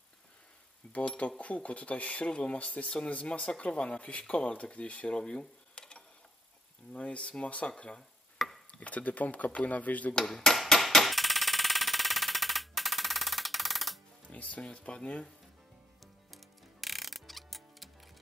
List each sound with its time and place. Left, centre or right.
0.9 s speech: left
5.1 s a sound: left
6.9 s speech: left
8.4 s chopping: centre
8.7 s speech: left
10.1 s dishes: centre
10.7 s a sound: centre
14.3 s speech: left
16.3 s ratchet: centre